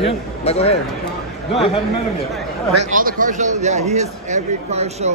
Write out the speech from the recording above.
Michael O'Hare. No, I haven't met him yet. All the car shows, yeah, he hits every car show.